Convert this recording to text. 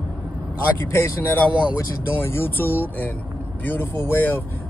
occupation that I want, which is doing YouTube, and beautiful way of